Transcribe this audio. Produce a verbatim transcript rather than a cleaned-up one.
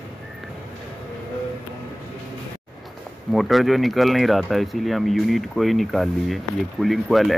Motor जो निकल नहीं रहा था, इसीलिए हम यूनिट को ही निकाल लिए। ये कूलिंग कॉइल।